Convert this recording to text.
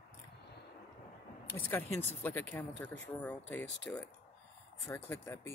It's got hints of like a Camel Turkish Royal taste to it. Before I click that B.